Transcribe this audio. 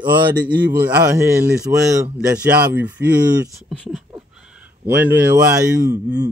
All the evil out here in this world that y'all refuse, wondering why you